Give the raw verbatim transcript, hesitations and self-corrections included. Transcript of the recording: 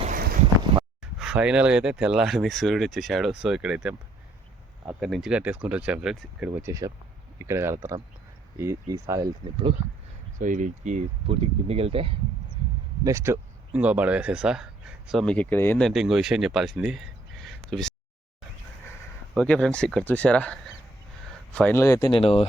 ఫైనల్గా అయితే తెల్లారింది, సూర్యుడు వచ్చేసాడు. సో ఇక్కడైతే అక్కడి నుంచి కట్టేసుకుంటూ వచ్చాం ఫ్రెండ్స్. ఇక్కడికి వచ్చేసాం, ఇక్కడ కడుతున్నాం. ఈ ఈ సాల్ వెళ్తుంది ఇప్పుడు. సో ఇవి ఈ పూర్తి కిందికి వెళ్తే నెక్స్ట్ ఇంకో బడ వేసేసా. సో మీకు ఇక్కడ ఏంటంటే ఇంకో విషయం చెప్పాల్సింది చూపిస్తా. ఓకే ఫ్రెండ్స్, ఇక్కడ చూసారా, ఫైనల్గా అయితే నేను.